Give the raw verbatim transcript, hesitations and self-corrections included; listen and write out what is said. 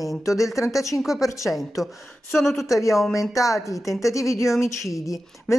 Del trentacinque per cento. Sono tuttavia aumentati i tentativi di omicidi.